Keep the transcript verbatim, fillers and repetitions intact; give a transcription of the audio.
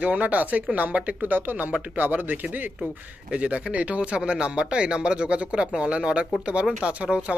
যে ওড়নাটা আছে, একটু নাম্বারটা একটু দাও তো, নাম্বারটা একটু আবারও দেখিয়ে দিই একটু। এই যে দেখেন, এটা হচ্ছে আমাদের নাম্বারটা, এই নাম্বারে যোগাযোগ করে আপনি অনলাইনে অর্ডার করতে পারবেন। তাছাড়া হচ্ছে।